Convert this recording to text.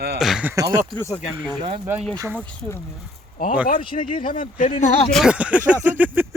Anlattırıyorsunuz kendinizi. Ben yaşamak istiyorum ya. Bak. Aha var içine gir hemen belini ucuna yaşasın.